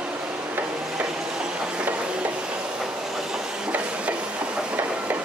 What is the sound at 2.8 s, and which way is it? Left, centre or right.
Train, centre.